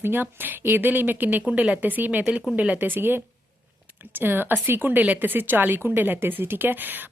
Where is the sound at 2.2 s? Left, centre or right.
Centre; by 6.8 s right.